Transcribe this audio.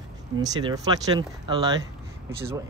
You can see the reflection, hello, which is what